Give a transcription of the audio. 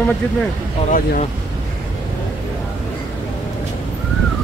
मस्जिद में और आज यहाँ।